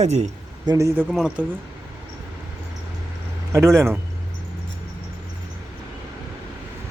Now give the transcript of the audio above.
അജി, ഇതുണ്ട്, ഇതൊക്കെ മണത്തൊക്കെ അടിപൊളിയാണോ?